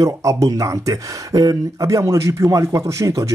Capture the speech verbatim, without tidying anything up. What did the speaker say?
Abbondante. Eh, abbiamo una G P U Mali quattrocento.